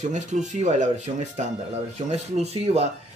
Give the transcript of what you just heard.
Exclusiva y la versión estándar. La versión exclusiva